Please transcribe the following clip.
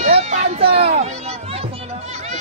ए 500।